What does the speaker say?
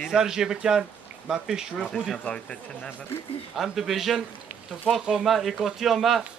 Ser jê bikin me pêş çûyê xwe dît. Em dibêjin tifaqa me, êkatiya me.